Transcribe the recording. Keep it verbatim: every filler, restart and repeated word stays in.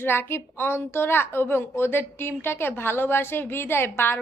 রাকিব, অন্তরা এবং ওদের টিমটাকে ভালোবাসে বিধায় বার।